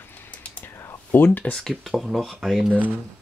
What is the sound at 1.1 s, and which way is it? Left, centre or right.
Speech, left.